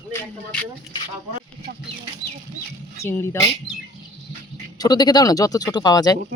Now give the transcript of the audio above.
চিংড়ি দাও, ছোট দেখে দাও না, যত ছোট পাওয়া যায়।